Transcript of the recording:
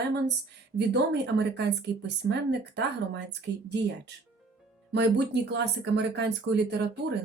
Клеменс – відомий американський письменник та громадський діяч. Майбутній класик американської літератури.